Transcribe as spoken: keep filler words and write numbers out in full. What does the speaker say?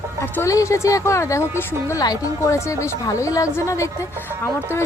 আর চলে এসেছি এখন। আর দেখো কি সুন্দর লাইটিং করেছে, বেশ ভালোই লাগছে না দেখতে? আমার তো বেশ।